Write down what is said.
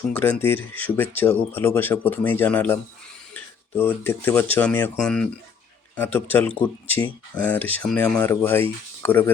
সংক্রান্তির শুভেচ্ছা ও ভালোবাসা প্রথমেই জানালাম। তো দেখতে পাচ্ছ আমি এখন আতপ চাল কুটছি, আর সামনে আমার ভাই করে।